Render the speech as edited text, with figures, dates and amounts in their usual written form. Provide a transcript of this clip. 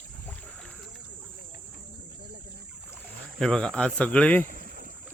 हे बघा, आज सगळे.